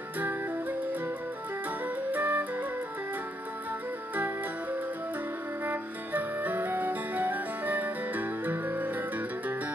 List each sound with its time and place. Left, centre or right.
0.2 s music: right
2.1 s flute: right
5.7 s music: right